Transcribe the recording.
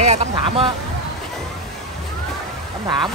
Tấm thảm á. Tấm thảm.